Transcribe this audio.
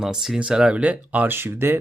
Silinseler bile arşivde.